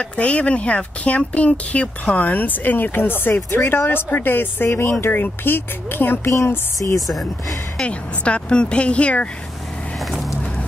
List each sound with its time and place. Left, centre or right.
0.0 s speech: left
7.8 s speech: left